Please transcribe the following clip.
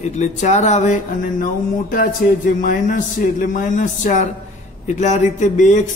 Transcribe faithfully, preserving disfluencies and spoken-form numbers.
એટલે ચાર આવે અને નવ મોટા છે જે માઇનસ છે એટલે માઇનસ ચાર. એટલે આ રીતે બે એક્સ.